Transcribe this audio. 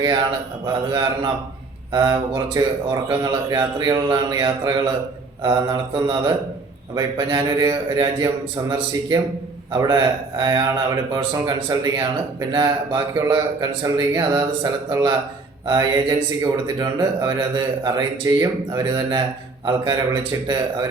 ആണ്. അപ്പോൾ അത് കാരണം കുറച്ച് ഉറക്കങ്ങൾ, രാത്രികളിലാണ് യാത്രകൾ നടത്തുന്നത്. അപ്പോൾ ഇപ്പം ഞാനൊരു രാജ്യം സന്ദർശിക്കും. അവിടെ ആണ്, അവിടെ പേഴ്സണൽ കൺസൾട്ടിങ് ആണ്. പിന്നെ ബാക്കിയുള്ള കൺസൾട്ടിങ് അതാത് സ്ഥലത്തുള്ള ഏജൻസിക്ക് കൊടുത്തിട്ടുണ്ട്. അവരത് അറേഞ്ച് ചെയ്യും. അവർ തന്നെ ആൾക്കാരെ വിളിച്ചിട്ട് അവർ.